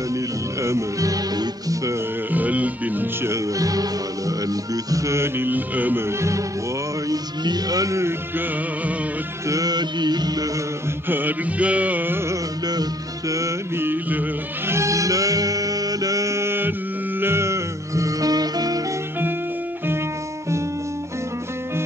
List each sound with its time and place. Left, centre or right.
0.6 s speech: right
1.3 s music: right
2.3 s music: centre
3.3 s music: right
4.9 s mantra: right
7.1 s music: right
9.5 s a sound: right
11.1 s music: right
13.7 s carnatic music: right
14.7 s music: right